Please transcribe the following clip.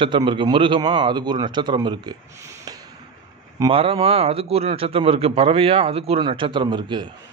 நட்சத்திரம் இருக்குது. மிருகமாக அதுக்கு ஒரு நட்சத்திரம் இருக்குது. மரமாக அதுக்கு ஒரு நட்சத்திரம் இருக்குது. பறவையாக அதுக்கு ஒரு நட்சத்திரம் இருக்குது.